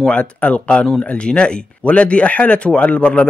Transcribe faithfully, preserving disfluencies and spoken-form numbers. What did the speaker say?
القانون الجنائي، والذي أحالته على البرلمان.